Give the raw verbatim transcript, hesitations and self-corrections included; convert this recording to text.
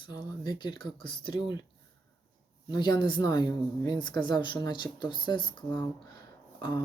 Декілька кастрюль. Ну, я не знаю. Він сказав, що начебто все склав. А.